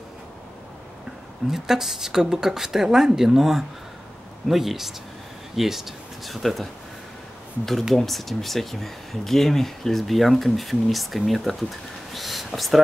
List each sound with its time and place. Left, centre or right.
1.5 s speech: centre
7.9 s speech: centre